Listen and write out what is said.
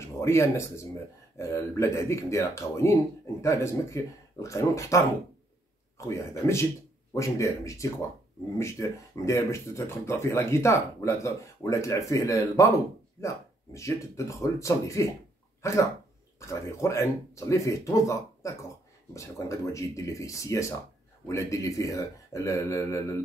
الجمهورية، الناس لازم البلاد هذيك مديره قوانين، انت لازمك القانون تحترمه. خويا هذا مسجد، واش مداير مسجد؟ c'est quoi مسجد مداير باش تدخل تضرب فيه la guitare ولا تلعب فيه البالو؟ لا، مسجد تدخل تصلي فيه هكذا، تقرا فيه القرآن، تصلي فيه، توضا، d'accord. بصح لو كان غدوه تجي دير لي فيه السياسة ولا دير لي فيه.